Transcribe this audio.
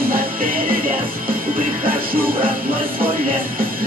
Наперевес выхожу в родной свой лес.